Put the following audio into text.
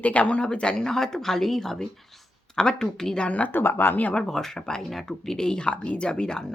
কেমন হবে জানি না, হয়তো ভালোই হবে। আবার টুকলি রান্না তো বাবা, আমি আবার ভরসা পাই না টুকলির এই হাবি জাবি রান্না।